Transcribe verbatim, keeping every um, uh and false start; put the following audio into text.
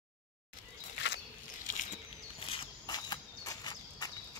(no speech)